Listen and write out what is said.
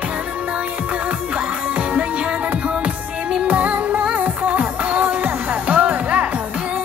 가는 너의 눈과 널 향한 호기심이 만나서 타올라.